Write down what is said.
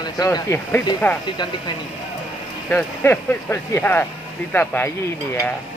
Sosialita. Si cantik Feni. Sosialita bayi ini ya.